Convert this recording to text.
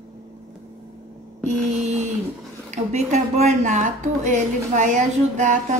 E o bicarbonato, ele vai ajudar também.